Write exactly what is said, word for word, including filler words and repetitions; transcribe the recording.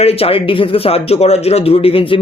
এই চারের ডিফেন্সকে সাহায্য করার জন্য দুটো ডিফেন্সিভ।